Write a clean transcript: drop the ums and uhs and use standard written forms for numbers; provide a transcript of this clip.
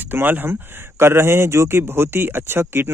इस्तेमाल हम कर रहे हैं, जो कि बहुत ही अच्छा कीटनाशक।